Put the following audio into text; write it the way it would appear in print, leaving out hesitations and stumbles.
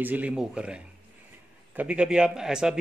Easily move कर रहे हैं। कभी कभी आप ऐसा भी